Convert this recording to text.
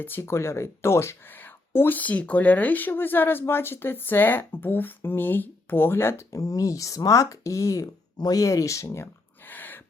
Ці кольори. Тож, усі кольори, що ви зараз бачите, це був мій погляд, мій смак і моє рішення.